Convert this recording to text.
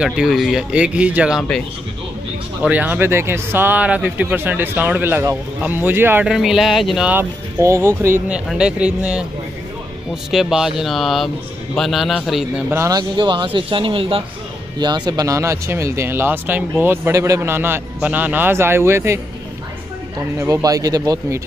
इकट्ठी हुई है एक ही जगह पे। और यहाँ पे देखें सारा 50% डिस्काउंट पे लगा हुआ। अब मुझे ऑर्डर मिला है जनाब ओवो ख़रीदने, अंडे ख़रीदने हैं, उसके बाद जनाब बनाना ख़रीदने हैं। बनाना क्योंकि वहाँ से अच्छा नहीं मिलता, यहाँ से बनाना अच्छे मिलते हैं। लास्ट टाइम बहुत बड़े बड़े बनानाज आए हुए थे तो हमने वो बाई किए थे, बहुत मीठे।